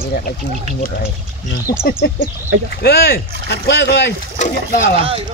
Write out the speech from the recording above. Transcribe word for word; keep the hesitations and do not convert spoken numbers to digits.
នេះដៃគូមុតហើយ។ អេអត់ខ្វែខ្វែទៀតដល់។